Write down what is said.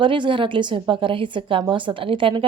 बरीच घरातली स्वयंपाक करा हीच कामं असतात आणि त्यांना.